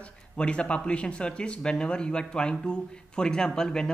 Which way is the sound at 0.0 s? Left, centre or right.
Left.